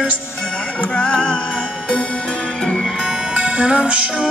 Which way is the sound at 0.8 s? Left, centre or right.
Left.